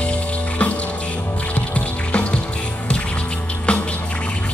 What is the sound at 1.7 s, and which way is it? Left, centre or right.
Music, left.